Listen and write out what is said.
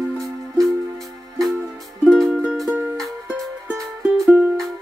(no speech)